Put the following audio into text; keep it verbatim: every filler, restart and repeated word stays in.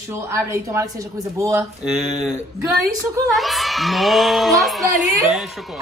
Abre aí, tomara que seja coisa boa. É... Ganhei chocolate. Nossa! Mostra ali. Ganhei chocolate.